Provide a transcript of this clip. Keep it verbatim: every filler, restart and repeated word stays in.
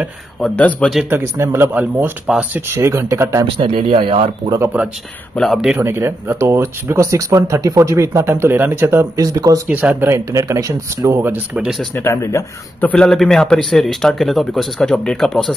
और दस बजे तक इसने मतलब ऑलमोस्ट पाँच से छह घंटे का टाइम इसने ले लिया यार पूरा का पूरा मतलब अपडेट होने के लिए। तो because six point thirty four G B इतना टाइम तो लेना नहीं चाहिए था, इस because कि शायद मेरा internet connection slow होगा जिसकी वजह से इसने टाइम ले लिया। तो फिलहाल अभी मैं यहाँ पर इसे रिस्टार्ट कर लेता हूँ because इसका जो अपडेट का प्रोसेस।